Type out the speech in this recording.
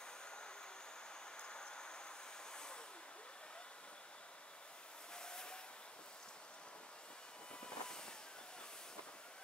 (no speech)